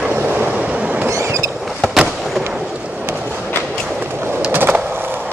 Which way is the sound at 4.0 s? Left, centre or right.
Right.